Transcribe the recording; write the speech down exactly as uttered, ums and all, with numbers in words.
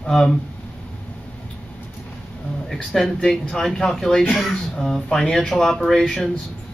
Um, uh, extended date and time calculations, uh, financial operations.